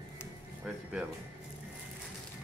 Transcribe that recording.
Olha que belo.